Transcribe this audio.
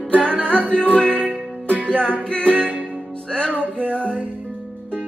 Ganas de huir y aquí sé lo que hay.